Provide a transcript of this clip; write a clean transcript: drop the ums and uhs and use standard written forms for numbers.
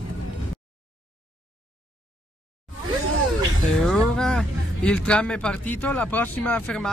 E ora il tram è partito, la prossima fermata.